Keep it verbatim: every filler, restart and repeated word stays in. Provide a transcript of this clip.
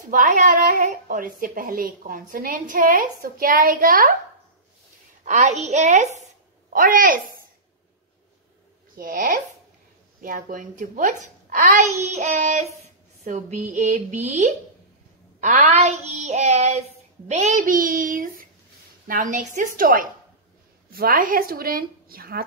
Y आ रहा है और इससे पहले एक कॉन्सोनेंट है, सो क्या आएगा? आई ई एस और S. Yes, we are going to put I E S. So B A B I E S, babies. Now next is toy. Y है स्टूडेंट, यहाँ।